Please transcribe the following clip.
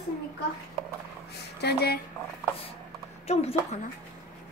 습니까? 자, 이제 좀 부족하나?